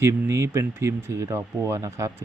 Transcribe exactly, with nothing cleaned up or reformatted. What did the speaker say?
พิมพ์นี้เป็นพิมพ์ถือดอกบัวนะครับ